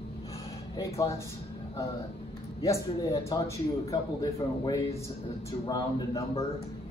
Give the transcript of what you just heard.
Hey class, yesterday I taught you a couple different ways to round a number.